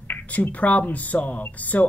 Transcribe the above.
to problem solve. So